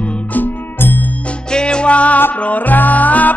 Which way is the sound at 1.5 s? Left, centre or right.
Left.